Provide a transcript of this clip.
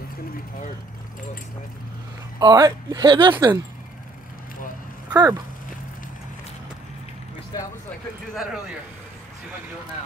It's gonna be hard. All right, hit this then. What? Curb. We established that I couldn't do that earlier. Let's see if I can do it now.